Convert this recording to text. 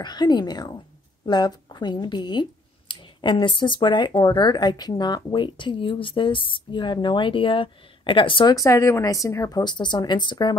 Honeymail. Love, Queen Bee. And this is what I ordered. I cannot wait to use this. You have no idea. I got so excited when I seen her post this on Instagram.